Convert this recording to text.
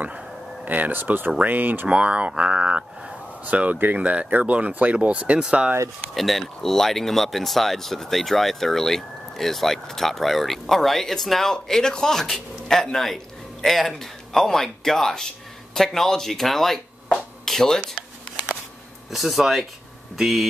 And it's supposed to rain tomorrow. So getting the Airblown inflatables inside and then lighting them up inside so that they dry thoroughly is like the top priority. All right, it's now 8 o'clock at night, and oh my gosh, technology, can I like kill it? This is like the